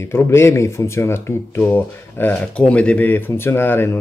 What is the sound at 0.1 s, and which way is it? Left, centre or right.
Speech, left.